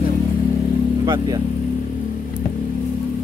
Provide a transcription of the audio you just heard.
4 ya.